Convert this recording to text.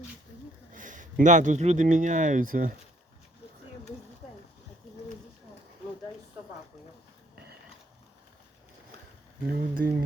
Да, тут люди міняються. Ці без дітей, а ті були з дітьми. Ну, дай з собакою. Люди.